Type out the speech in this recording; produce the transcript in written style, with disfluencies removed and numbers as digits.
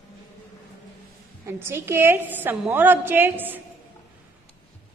And see kids, some more objects.